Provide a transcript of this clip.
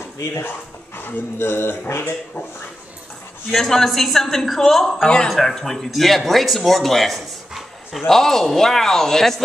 Leave it. And, Leave it. You guys want to see something cool? I'll attack Twinkie too. Yeah, break some more glasses. Oh, wow. That's